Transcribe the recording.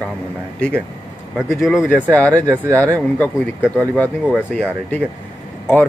काम होना है, ठीक है। बाकी जो लोग जैसे आ रहे हैं जैसे जा रहे हैं उनका कोई दिक्कत वाली बात नहीं, वो वैसे ही आ रहे हैं, ठीक है। और।